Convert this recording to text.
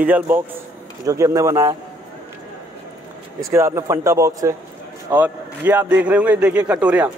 Diesel box जो कि हमने बनाया, इसके साथ में फंटा बॉक्स है। और ये आप देख रहे होंगे, देखिए कटोरियाँ।